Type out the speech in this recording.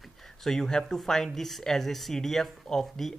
So you have to find this as a CDF of the